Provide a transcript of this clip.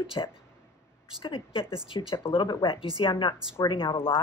Q-tip. I'm just gonna get this Q-tip a little bit wet. Do you see I'm not squirting out a lot?